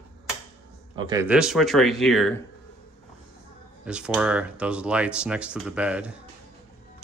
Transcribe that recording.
Okay, this switch right here is for those lights next to the bed.